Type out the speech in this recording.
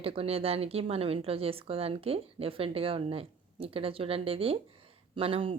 పెట్టుకునేదానికి మనం ఇంట్లో చేసుకోవడానికి డిఫరెంట్గా ఉన్నాయి. ఇక్కడ చూడండి, ఇది మనం.